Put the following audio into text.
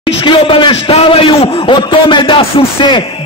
Obaveštavaju o tome da su se